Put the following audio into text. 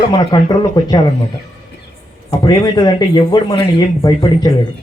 మన కంట్రోల్లోకి వచ్చేయాలన్నమాట. అప్పుడు ఏమవుతుందంటే ఎవడు మనల్ని ఏం భయపడించలేడు.